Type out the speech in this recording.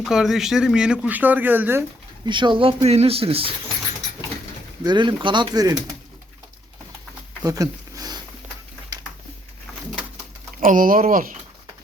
Kardeşlerim, yeni kuşlar geldi. İnşallah beğenirsiniz. Verelim, kanat verelim. Bakın. Alalar var.